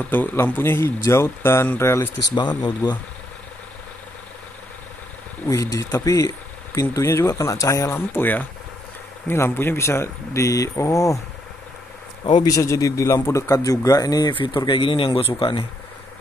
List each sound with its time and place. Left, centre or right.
0.1 s speech: left
2.8 s speech: left
5.5 s speech: left
12.4 s speech: left
14.3 s speech: left